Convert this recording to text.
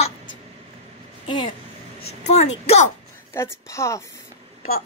And funny. Go! That's Puff. Puff.